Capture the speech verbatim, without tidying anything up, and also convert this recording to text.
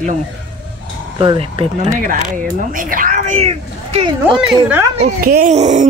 Lo despertar. No me grabes, no me grabes. Que no okay, me grabes. Ok.